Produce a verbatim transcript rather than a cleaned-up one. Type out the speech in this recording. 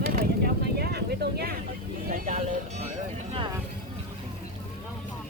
ไม่หน่อยจะเอามาย่างไม่ต้องย่าง ใส่จานเลย ค่ะ